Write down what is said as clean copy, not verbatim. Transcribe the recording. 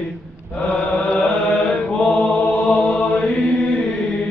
Εκ.